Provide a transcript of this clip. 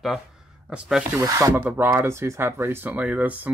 Especially with some of the riders he's had recently. There's some